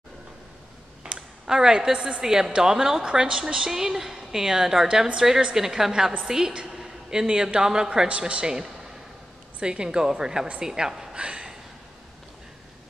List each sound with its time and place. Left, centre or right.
1.0 s a sound: right
1.6 s a woman's voice: centre
3.0 s a woman's voice: right